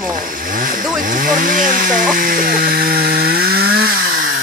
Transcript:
Dulce formiento.